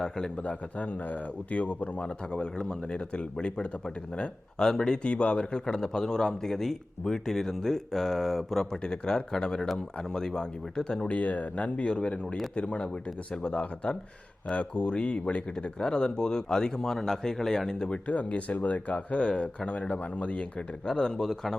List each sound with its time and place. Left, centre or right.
0.3 s speech: left
2.0 s a man's voice: left
11.0 s a man's voice: left; by 17.8 s centre
17.8 s speech: left
18.9 s a man's voice: left
20.8 s a man's voice: centre